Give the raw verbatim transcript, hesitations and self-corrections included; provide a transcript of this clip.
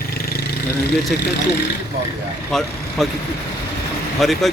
Yani gerçekten çok har- hakiki, harika.